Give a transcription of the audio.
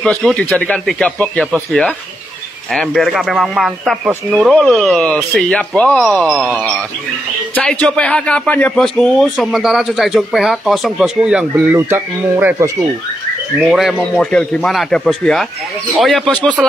Bosku dijadikan 3 box ya bosku ya. MBRK memang mantap bos Nurul. Siap bos. Caijo PH kapan ya bosku? Sementara Caijo PH kosong bosku, yang beludak murai bosku. Murai mau model gimana ada bosku ya. Oh ya bosku.